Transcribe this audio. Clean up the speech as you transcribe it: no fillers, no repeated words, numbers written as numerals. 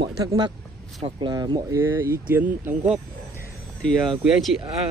Mọi thắc mắc hoặc là mọi ý kiến đóng góp thì quý anh chị.